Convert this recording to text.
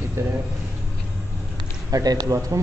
इधर है attach bathroom.